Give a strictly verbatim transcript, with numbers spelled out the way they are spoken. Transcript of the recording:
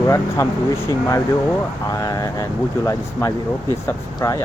Welcome to watching my video, and would you like this my video, please subscribe.